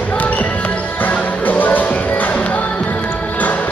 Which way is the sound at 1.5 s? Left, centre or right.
Left.